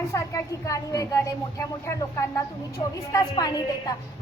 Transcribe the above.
सारख्या ठिकाणी वगैरे मोठ्या मोठ्या लोकांना तुम्ही 24 तास पाणी देता.